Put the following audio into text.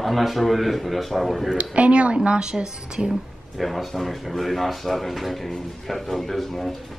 I'm not sure what it is, but that's why we're here to And you're like nauseous too. Yeah, my stomach's been really nauseous. I've been drinking Pepto-Bismol.